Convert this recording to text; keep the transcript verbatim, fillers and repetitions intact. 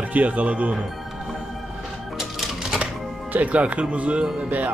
Berke yakaladı onu. Tekrar kırmızı ve beyaz.